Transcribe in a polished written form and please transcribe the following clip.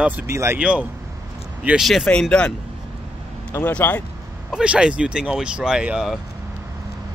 To be like, yo, your shift ain't done. I'm gonna try. Always try this new thing. Always try.